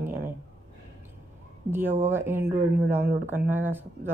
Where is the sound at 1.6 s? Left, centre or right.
Centre.